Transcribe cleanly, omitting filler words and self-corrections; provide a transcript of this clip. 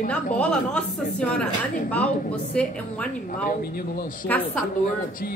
Na bola, nossa senhora, animal, você é um animal caçador.